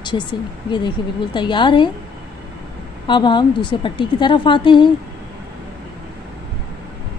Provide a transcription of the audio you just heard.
अच्छे से। ये देखिए बिल्कुल तैयार है। अब हम दूसरे पट्टी की तरफ आते हैं।